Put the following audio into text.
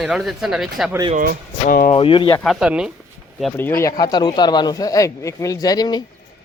રણજીત છે ને રિક્ષા ભરી યુરિયા ખાતરની, તે આપણે યુરિયા ખાતર ઉતારવાનું છે. એક મિનિટ જાય નહીં.